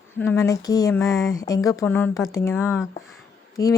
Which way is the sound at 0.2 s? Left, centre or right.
Centre.